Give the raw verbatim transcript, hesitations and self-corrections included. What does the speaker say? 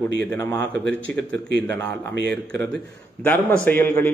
கூடிய தினமாக விருச்சிகத்திற்கு இந்த நாள் அமைய இருக்கிறது. தர்ம செயல்களில்.